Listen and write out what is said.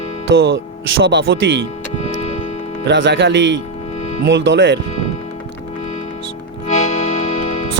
তো সভাপতি রাজাখালী মূল দলের।